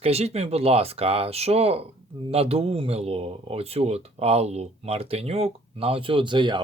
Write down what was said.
Скажіть мені, будь ласка, а що надоумило оцю от Аллу Мартинюк на оцю от заяву?